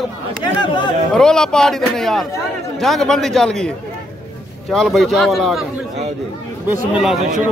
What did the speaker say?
رولا پا ݙتے نے یار، جنگ بندی چل ڳئی ہے۔ چل بھائی، چاول آ ڳئے۔ بسم اللہ سے شروع۔